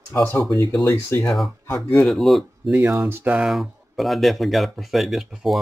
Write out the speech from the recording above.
I was hoping you could at least see how good it looked neon style, but I definitely got to perfect this before I